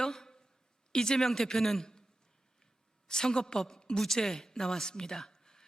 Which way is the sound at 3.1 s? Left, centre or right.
Centre.